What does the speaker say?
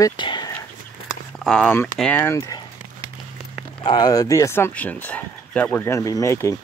It and the assumptions that we're going to be making.